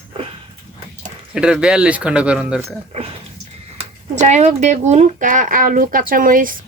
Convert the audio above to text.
এটা 42 খন্ড করুন দরকার। যাই হোক, বেগুন, আলু, কাঁচামরিচ।